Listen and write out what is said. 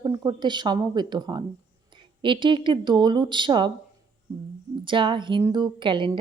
করতে সমবেত হন। এটি একটি দোল উৎসব যা হিন্দু ক্যালেন্ডার।